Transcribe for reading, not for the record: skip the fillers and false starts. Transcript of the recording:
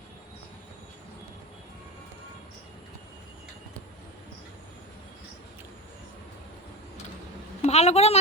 ভালো করে।